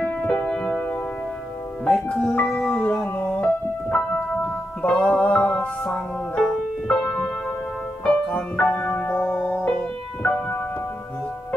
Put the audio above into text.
めくらのばあさんが赤ん坊。